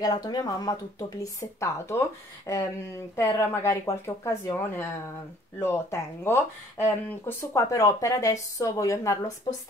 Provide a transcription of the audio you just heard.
Regalato mia mamma tutto plissettato, per magari qualche occasione lo tengo. Questo qua però per adesso voglio andarlo a spostare.